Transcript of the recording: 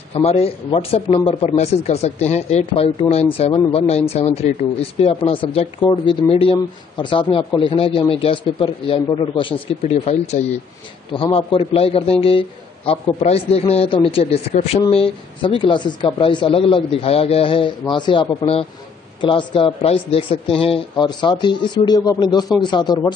हमारे WhatsApp number पर message कर सकते हैं 8529719732। इस पर अपना subject code with medium और साथ में आपको लिखना है कि हमें गैस पेपर या इंपॉर्टेंट क्वेश्चंस की PDF file चाहिए, तो हम आपको रिप्लाई कर देंगे। आपको प्राइस देखना है तो नीचे डिस्क्रिप्शन में सभी क्लासेस का प्राइस अलग अलग दिखाया गया है, वहाँ से आप अपना क्लास का प्राइस देख सकते हैं। और साथ ही इस वीडियो को अपने दोस्तों के साथ और।